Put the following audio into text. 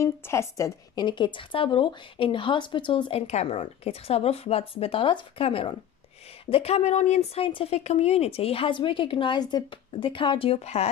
Tested، يعني كيتختبروا in hospitals in Cameroon، كيتختبروا في بعض السبيطارات في كاميرون. The Cameroonian scientific community has recognized the cardiopath.